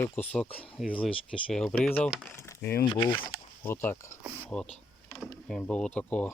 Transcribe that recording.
Кусок ізлишки, що я обрізав, він був отак. От. Він був отакого.